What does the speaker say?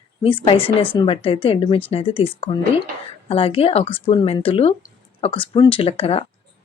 మీ స్పైసీనెస్ని బట్టి అయితే ఎండుమిర్చిని అయితే తీసుకోండి. అలాగే ఒక స్పూన్ మెంతులు, ఒక స్పూన్ జీలకర్ర.